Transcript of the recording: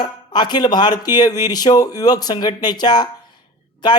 अखिल भारतीय वीरशैव युवक संघटनेच्या.